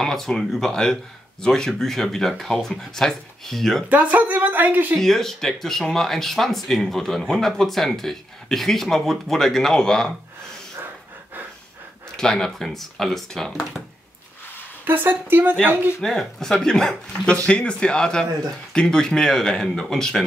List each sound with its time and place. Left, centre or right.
0.0 s speech: centre
3.9 s a woman's voice: right
4.9 s speech: centre
12.2 s speech: centre
14.9 s a woman's voice: right
16.0 s speech: centre